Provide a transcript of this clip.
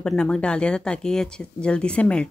ऊपर नमक डाल दिया था ताकि ये अच्छे जल्दी से मेल्ट।